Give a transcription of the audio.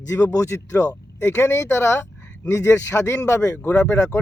জীববৈচিত্র্য, এখানেই তারা নিজের স্বাধীনভাবে ঘোরাফেরা করে।